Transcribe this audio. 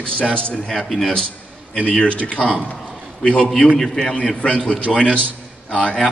Success and happiness in the years to come. We hope you and your family and friends will join us.